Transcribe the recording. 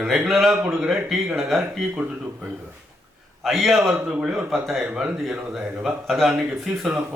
ரெகுலராக கொடுக்குற tea கடைக்கார tea கொடுத்துட்டு போயிடுவார். ஐயா வரத்துக்குள்ளேயே ஒரு 10,000 ரூபாயிலேருந்து 20,000 ரூபாய். அது அன்றைக்கி சீசனை.